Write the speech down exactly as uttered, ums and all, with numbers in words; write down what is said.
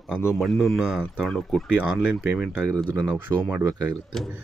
ಅದು ಮಣ್ಣನ್ನು ತಗೊಂಡೋಗಿ ಕೊಟ್ಟು ಆನ್ಲೈನ್ ಪೇಮೆಂಟ್ ಆಗಿರೋದನ್ನು ನಾವು ಶೋ ಮಾಡಬೇಕಾಗಿರುತ್ತೆ.